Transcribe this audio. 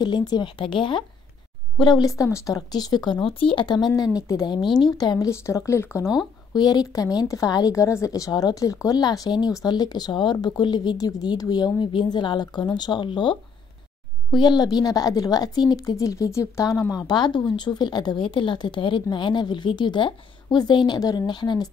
اللي انت محتاجاها. ولو لسه ما اشتركتيش في قناتي أتمنى انك تدعميني وتعملي اشتراك للقناة، ويا ريت كمان تفعلي جرس الإشعارات للكل عشان يوصلك اشعار بكل فيديو جديد ويومي بينزل على القناة ان شاء الله. ويلا بينا بقى دلوقتي نبتدي الفيديو بتاعنا مع بعض ونشوف الأدوات اللي هتتعرض معانا في الفيديو ده وازاي نقدر ان إحنا.